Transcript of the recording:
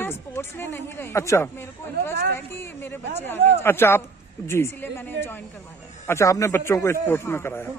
Sports में नहीं रही। अच्छा। मेरे को इंटरेस्ट है कि मेरे बच्चे आगे जाएं। अच्छा, आप जी, इसीलिए मैंने ज्वाइन करवाया। अच्छा, आपने बच्चों को स्पोर्ट्स में कराया।